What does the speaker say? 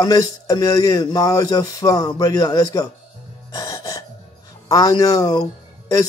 I missed a million miles of fun. Break it down. Let's go. I know it's